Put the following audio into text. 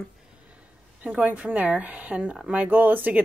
And going from there. And my goal is to get